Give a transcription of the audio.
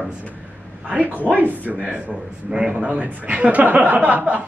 ですよ。あれ怖いっすよね。そうですね。なんとかならないですか。